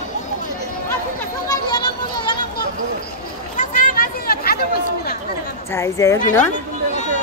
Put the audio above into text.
자, 이제 여기는.